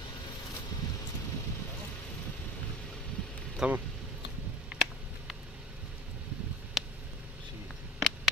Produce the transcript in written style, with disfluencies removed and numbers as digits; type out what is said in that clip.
Tamam.